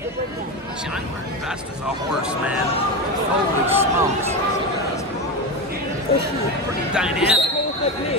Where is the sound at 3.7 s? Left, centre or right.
Centre.